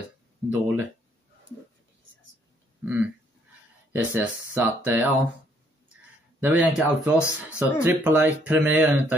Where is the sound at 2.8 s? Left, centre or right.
Centre.